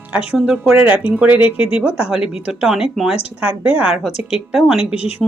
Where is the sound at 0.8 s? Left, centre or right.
Right; by 2.9 s centre.